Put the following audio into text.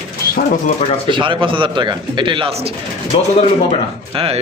৫,৫০০ টাকা আজকে। ৫,৫০০ টাকা, এটাই লাস্ট। 10,000 হলে পাবে না। হ্যাঁ।